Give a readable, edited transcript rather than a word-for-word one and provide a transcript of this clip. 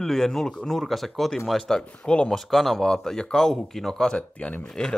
Hyllyjen nurkassa kotimaista kolmoskanavaa ja kauhukinokasettia, niin.